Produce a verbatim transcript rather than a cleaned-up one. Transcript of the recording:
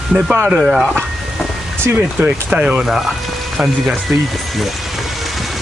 ネパールやチベットへ来たような感じがしていいですね。